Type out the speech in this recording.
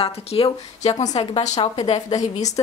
Data que eu, já consegue baixar o PDF da revista.